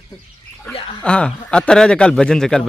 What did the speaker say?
હા, અત્યારે આજે કાલ ભજન છે, કાલ.